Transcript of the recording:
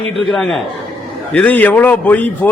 இருக்கிறாங்க. இது எவ்வளவு பொய்.